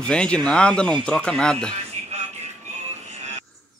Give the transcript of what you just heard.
Vende nada, não troca nada.